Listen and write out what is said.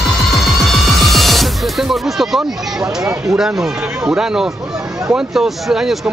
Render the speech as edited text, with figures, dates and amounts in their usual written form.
Tengo el gusto con Urano. Urano. ¿Cuántos años como